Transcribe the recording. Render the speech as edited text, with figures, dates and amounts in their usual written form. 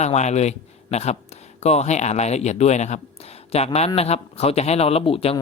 ากมายเลยนะครับ ก็ให้อ่านรายละเอียดด้วยนะครับ จากนั้นนะครับเขาจะให้เราระบุจังห